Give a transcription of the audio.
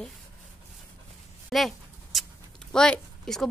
ले ओए इसको।